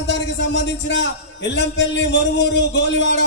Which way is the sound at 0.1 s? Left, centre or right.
Left.